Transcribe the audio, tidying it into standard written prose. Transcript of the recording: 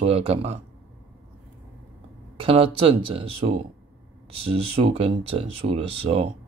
说要干嘛？看到正整数、质数跟整数的时候。